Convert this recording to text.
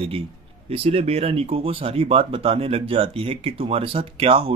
इसीलिए बेरा निको को सारी बात बताने लग जाती है कि तुम्हारे साथ क्या हो।